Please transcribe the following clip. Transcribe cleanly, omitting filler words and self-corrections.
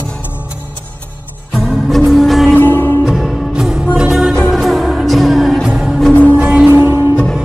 आली म्हणून माझ्या.